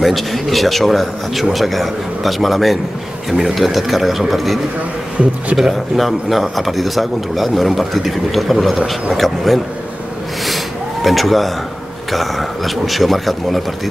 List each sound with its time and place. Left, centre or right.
0.0 s a man's voice: centre
5.6 s a man's voice: centre
10.4 s a sound: centre
12.1 s a man's voice: centre